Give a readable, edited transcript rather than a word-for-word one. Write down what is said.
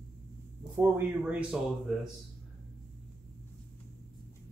Before we erase all of this,